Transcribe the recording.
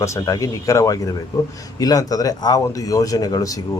ಆಗಿ ನಿಖರವಾಗಿರಬೇಕು. ಇಲ್ಲ ಅಂತಂದರೆ ಆ ಒಂದು ಯೋಜನೆಗಳು ಸಿಗುವುದು.